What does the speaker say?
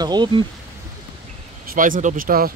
Nach oben. Ich weiß nicht, ob ich da